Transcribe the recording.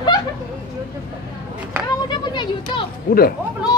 Emang udah punya YouTube? Udah. Oh, belum.